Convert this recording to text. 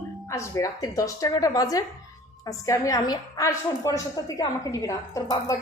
আসবে রাত্রি 10টা 11টা বাজে। আজকে আমি আর শোন, পরের সপ্তাহ থেকে আমাকে নিবি না, তোর বাবা।